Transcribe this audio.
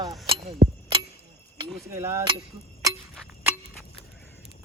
లూజ్గా ఇలా చెక్కు.